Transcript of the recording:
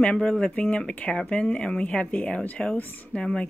Remember living at the cabin and we had the outhouse. Now my